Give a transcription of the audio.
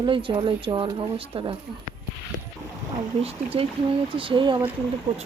জলে জল অবস্থা দেখো। আর বৃষ্টি যেই থেমে গেছে সেই আবার কিন্তু প্রচুর।